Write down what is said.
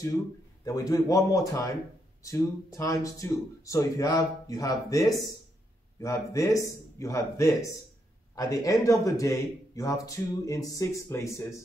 2. Then we do it one more time, 2 times 2. So if you have this, you have this, you have this. At the end of the day, you have 2 in 6 places.